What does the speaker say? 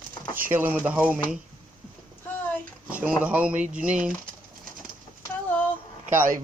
Chilling with the homie. Hi. Chilling with the homie, Janine. Hello. Can't even.